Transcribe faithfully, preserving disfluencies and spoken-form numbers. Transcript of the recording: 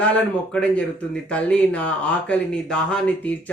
మొక్కడం జరుగుతుంది. తల్లి, నా ఆకలిని దాహాన్ని తీర్చ.